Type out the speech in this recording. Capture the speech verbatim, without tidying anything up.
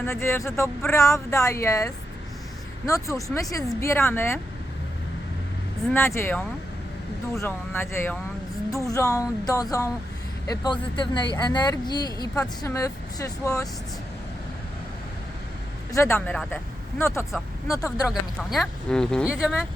Nadzieję, że to prawda jest. No cóż, my się zbieramy z nadzieją, dużą nadzieją, z dużą dozą y, pozytywnej energii i patrzymy w przyszłość, że damy radę. No to co? No to w drogę, Michał, nie? Mhm. Jedziemy?